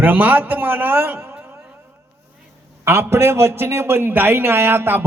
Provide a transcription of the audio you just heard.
પરમાત્માના આપણે વચને બંધાઈને આયા હતા.